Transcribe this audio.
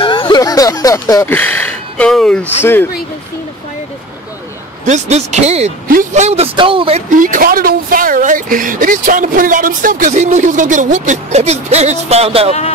Oh shit. I've never even seen a fire this well, yeah. This kid, he was playing with the stove and he caught it on fire, right? And he's trying to put it out himself because he knew he was going to get a whooping if his parents found out.